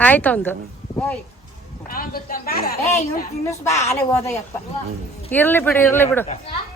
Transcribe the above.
ಆಯ್ತು ಒಂದು. ಇರ್ಲಿ ಬಿಡು, ಇರ್ಲಿ ಬಿಡು.